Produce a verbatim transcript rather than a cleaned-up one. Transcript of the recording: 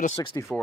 sixty-four.